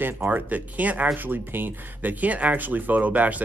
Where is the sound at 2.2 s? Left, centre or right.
Right.